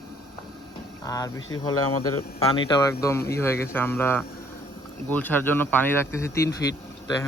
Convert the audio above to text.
আর বৃষ্টির ফলে আমাদের পানিটাও একদম হয়ে গেছে। আমরা গুলশার জন্য পানি রাখতেছি 3 ফিট, তো এখন।